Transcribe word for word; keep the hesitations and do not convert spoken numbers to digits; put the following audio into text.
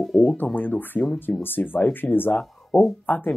ou o tamanho do filme que você vai utilizar, ou até